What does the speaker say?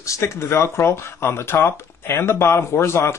Stick the Velcro on the top and the bottom horizontally.